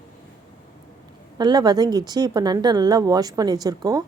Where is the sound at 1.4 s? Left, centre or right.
Centre.